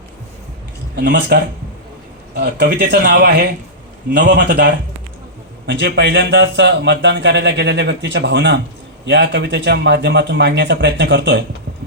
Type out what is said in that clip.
नमस्कार. कवितेचं नाव आहे नवमतदार. म्हणजे पहिल्यांदाच मतदान करायला गेलेल्या व्यक्तीच्या भावना या कवितेच्या माध्यमातून मांडण्याचा प्रयत्न करतोय.